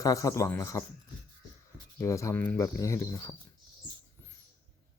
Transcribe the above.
ค่าคาดหวังนะครับ เดี๋ยวจะทำแบบนี้ให้ดูนะครับ